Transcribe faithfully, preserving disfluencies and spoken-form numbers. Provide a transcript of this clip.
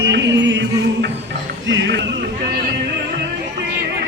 నీవు.